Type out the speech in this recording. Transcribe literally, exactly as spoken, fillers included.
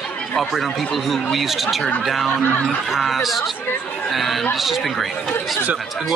Operate on people who we used to turn down in the past, and it's just been great. It's been So fantastic.